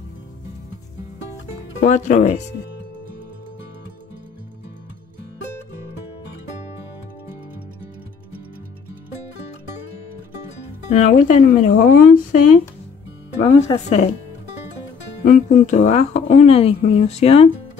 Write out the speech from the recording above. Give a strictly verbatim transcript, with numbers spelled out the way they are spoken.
cuatro veces. En la vuelta número once vamos a hacer un punto bajo, una disminución.